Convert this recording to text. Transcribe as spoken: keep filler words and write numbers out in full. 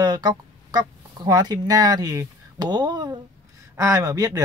Cóc cóc hóa thiên nga thì bố ai mà biết được.